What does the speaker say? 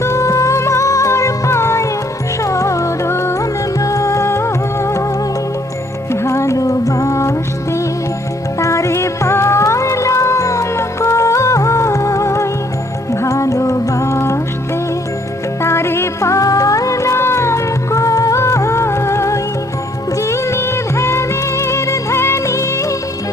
তোমার পায়ে শরণ লই, ভালোবাসতে তারে পারলাম কই, ভালোবাসতে তারে পারলাম কই, যিনি ধ্যানের ধ্যানী।